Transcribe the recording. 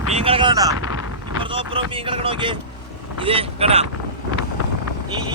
മീൻ കിടക്കണ ഇപ്പുറത്തും അപ്പുറവും മീൻ കിടക്കണ നോക്കിയേ. ഇതേ കണ്ടാ. ഈ.